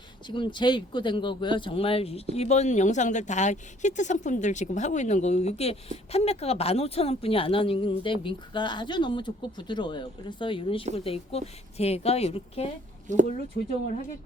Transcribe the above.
지금 재입고된 거고요. 정말 이번 영상들 다 히트 상품들 지금 하고 있는 거고, 이게 판매가가 15,000원 뿐이 안 하는데 밍크가 아주 너무 좋고 부드러워요. 그래서 이런 식으로 돼 있고 제가 이렇게 요걸로 조정을 하게끔.